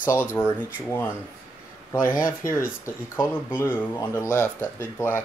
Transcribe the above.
Solids were in each one. What I have here is the EcoloBlue on the left, that big black